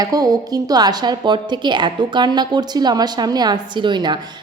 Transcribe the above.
দেখো ও কিন্তু আসার পর থেকে এত কান্না করছিল, আমার সামনে আসছিলই না।